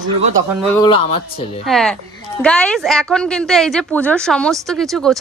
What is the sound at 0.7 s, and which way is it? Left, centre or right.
Speech, centre.